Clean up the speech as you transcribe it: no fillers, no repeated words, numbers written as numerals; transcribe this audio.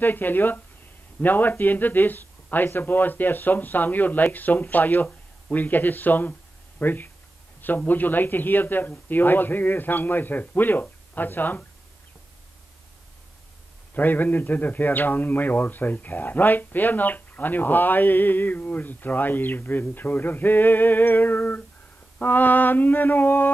I tell you. Now at the end of this, I suppose there's some song you'd like sung for you. We'll get it sung. Which? Would you like to hear the old... I sing a song myself. Will you? What song? Driving into the fair on my old sidecar. Right, fair enough. On you go. I was driving through the fair on an old